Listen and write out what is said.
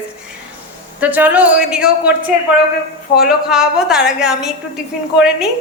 তো চলো ওইদিকেও করছে, এরপরে ওকে ফলও খাওয়াবো, তার আগে আমি একটু টিফিন করে নিই।